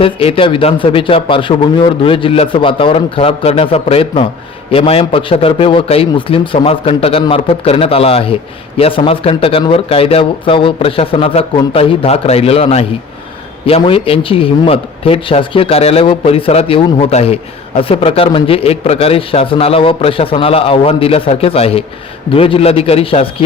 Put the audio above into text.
तसेच येत्या विधानसभेच्या पार्श्वभूमीवर धुळे जिल्ह्याचं वातावरण खराब करण्याचा प्रयत्न MIM पक्षातर्फे व काही मुस्लिम समाजकंटकांमार्फत करण्यात आला आहे. या समाजकंटकांवर कायद्याचा व प्रशासनाचा कोणताही धाक राहिलेला नाही. यामुळे यांची हिंमत थेट शासकीय कार्यालय व परिसरात येऊन होत आहे. असे प्रकार म्हणजे एक प्रकारे शासनाला व प्रशासनाला आव्हान दिल्यासारखेच आहे. धुळे जिल्हाधिकारी शासकीय.